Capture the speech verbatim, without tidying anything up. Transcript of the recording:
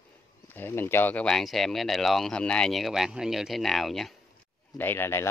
Để mình cho các bạn xem cái Đài Loan hôm nay nha các bạn, nó như thế nào nha. Đây là Đài Loan.